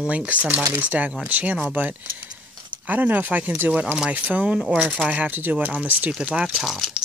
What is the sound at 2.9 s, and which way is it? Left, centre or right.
Speech, right.